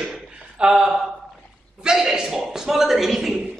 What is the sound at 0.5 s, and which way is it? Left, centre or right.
Speech, centre.